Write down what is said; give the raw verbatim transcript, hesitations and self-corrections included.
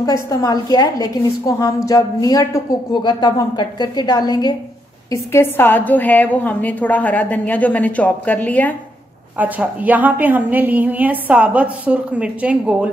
का इस्तेमाल किया है, लेकिन इसको हम जब near to cook होगा तब हम कट करके डालेंगे। इसके साथ जो है वो हमने थोड़ा हरा धनिया जो मैंने चॉप कर लिया है। अच्छा, यहाँ पे हमने ली हुई हैं साबुत सुर्ख मिर्चें गोल।